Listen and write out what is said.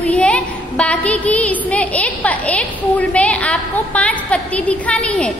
हुई है, बाकी की इसमें एक फूल में आपको 5 पत्ती दिखानी है।